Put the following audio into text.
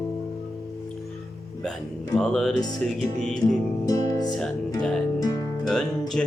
Ben bal arısı gibiydim senden önce.